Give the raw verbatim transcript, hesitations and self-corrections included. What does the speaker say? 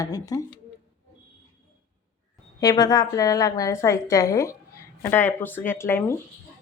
हे बघा, आपल्याला लागणारे साहित्य आहे. ड्रायफ्रूट्स घेतलं आहे मी.